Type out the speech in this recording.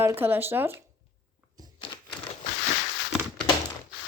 Arkadaşlar.